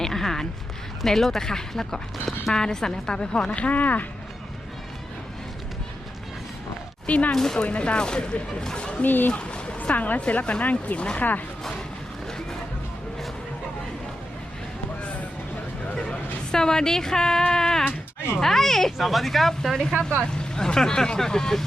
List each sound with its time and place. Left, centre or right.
0.0 s a sound: centre
1.0 s speech: centre; by 4.0 s left
7.1 s speech: left
7.3 s speech: centre
7.6 s speech: left
9.0 s a woman's voice: left
16.0 s speech: centre
17.5 s a sound: centre
18.3 s speech: centre